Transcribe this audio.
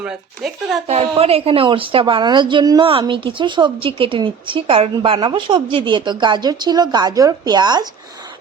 তোমরা দেখতে থাকো। তারপর এখানে ওটসটা বানানোর জন্য আমি কিছু সবজি কেটে নিচ্ছি, কারণ বানাবো সবজি দিয়ে। তো গাজর ছিল, গাজর, পেঁয়াজ।